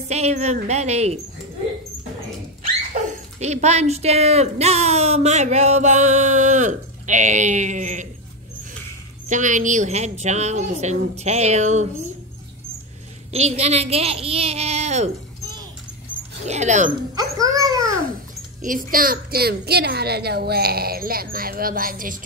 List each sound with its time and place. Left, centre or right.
0.1 s a woman's voice: right
2.9 s speech: right
9.3 s a woman's voice: right
13.3 s a woman's voice: right
16.4 s speech: right
17.1 s a sound: centre
18.6 s speech: right